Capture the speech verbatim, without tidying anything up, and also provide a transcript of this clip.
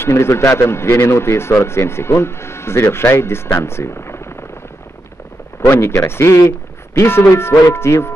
Результатом две минуты сорок семь секунд завершает дистанцию. Конники России вписывают в свой актив.